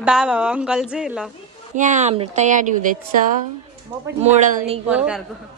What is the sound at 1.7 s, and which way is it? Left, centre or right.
Speech, right.